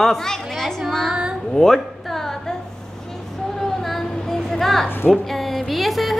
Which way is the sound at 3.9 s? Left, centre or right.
Centre.